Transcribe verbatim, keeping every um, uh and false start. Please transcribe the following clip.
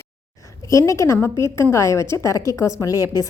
இன்றைக்கி நம்ம பீர்க்கங்காயை வச்சு தரக்கி கோஸ்மல்லி எப்படி.